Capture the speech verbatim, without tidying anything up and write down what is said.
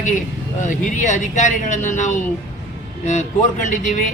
ಹಿರಿಯ ಅಧಿಕಾರಿಗಳನ್ನು ನಾವು ಆ, ಕೋರ್ಕೊಂಡಿದ್ದೀವಿ.